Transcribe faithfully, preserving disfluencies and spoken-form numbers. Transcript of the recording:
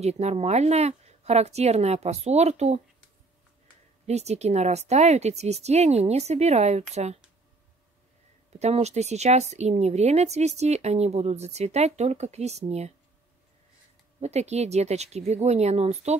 Нормальная, характерная по сорту. Листики нарастают, и цвести они не собираются. Потому что сейчас им не время цвести, они будут зацветать только к весне. Вот такие деточки. Бегония нон-стоп.